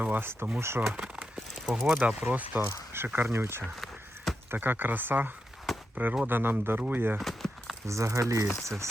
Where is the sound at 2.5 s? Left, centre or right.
Right.